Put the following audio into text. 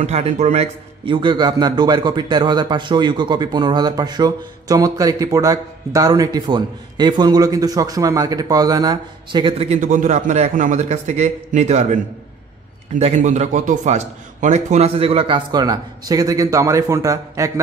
13 Pro Max UK আপনার দুবাইয়ের copy 13,500, UK copy 15,500। চমৎকার একটি প্রোডাক্ট, দারুণ একটি ফোন। এই ফোনগুলো কিন্তু সবসময় মার্কেটে পাওয়া যায় না, সেক্ষেত্রে কিন্তু বন্ধুরা আপনারা এখন আমাদের কাছ থেকে নিতে পারবেন। দেখেন বন্ধুরা কত ফাস্ট। অনেক ফোন আছে যেগুলো কাজ করে না, সেক্ষেত্রে কিন্তু আমার এই ফোনটা এক।